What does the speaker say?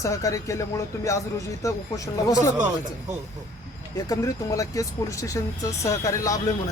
सहकार्य केल्यामुळे तुम्ही आज रोजी इथं उपोषणाला बसलात म्हणायचं. हो. एकंदरीत तुम्हाला केज पोलीस स्टेशनचं सहकार्य लाभलं म्हणायचं.